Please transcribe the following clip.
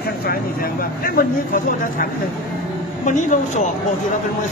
แข้งซ้ายนี่แสดงว่าเอ๊ะวันนี้ขอโทษนะถามนิดนึง วันนี้เราศอกปกติเราเป็นมวย